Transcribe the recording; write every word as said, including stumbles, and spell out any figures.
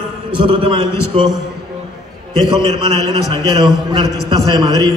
Es otro tema del disco, que es con mi hermana Elena Salguero, una artistaza de Madrid.